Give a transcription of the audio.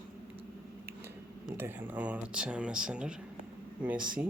দেখেন আমার হচ্ছে এমএসএনের মেসি।